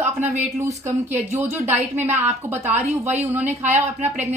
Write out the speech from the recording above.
अपना weight lose कम किया। जो जो डाइट में मैं आपको बता रही हूँ वही उन्होंने खाया और अपना प्रेगनेंसी।